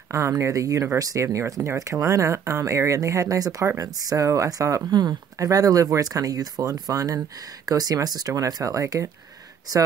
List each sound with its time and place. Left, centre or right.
0.1 s speech: right